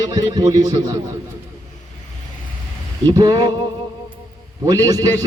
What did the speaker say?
Police എന്നാണ്. ഇപ്പോ police station.